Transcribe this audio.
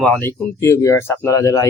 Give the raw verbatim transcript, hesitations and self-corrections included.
আলাইকুম প্রিয় ভিউয়ার্স, আপনারা যারা।